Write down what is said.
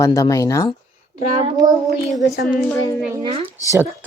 సంబంధమైన రాబోవు యుగ సంబంధమైన. శక్తులు.